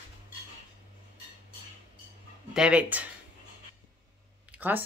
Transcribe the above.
9. Klasa.